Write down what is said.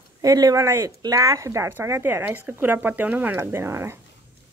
यसले मलाई लास्ट ढाँट्छ क्या, त्यही भएर यसको कुरा पत्याउनु मन लाग्दैन मलाई।